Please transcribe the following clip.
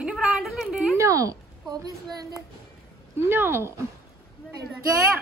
No. No. Care.